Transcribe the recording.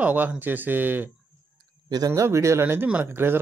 అవగాహన చేసే విధంగా వీడియోలు అనేది మనకి గ్రేజర్.